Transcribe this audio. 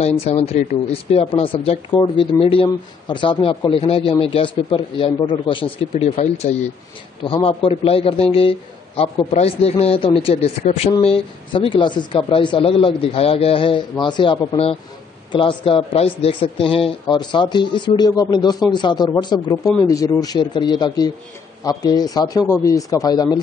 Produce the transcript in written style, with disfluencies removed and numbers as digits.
9732। इस पर अपना subject code with medium और साथ में आपको लिखना है कि हमें गैस पेपर या इंपॉर्टेंट क्वेश्चंस की PDF file चाहिए, तो हम आपको रिप्लाई कर देंगे। आपको प्राइस देखना है तो नीचे डिस्क्रिप्शन में सभी क्लासेस का प्राइस अलग अलग दिखाया गया है, वहाँ से आप अपना क्लास का प्राइस देख सकते हैं। और साथ ही इस वीडियो को अपने दोस्तों के साथ और व्हाट्सएप ग्रुपों में भी ज़रूर शेयर करिए ताकि आपके साथियों को भी इसका फ़ायदा मिल।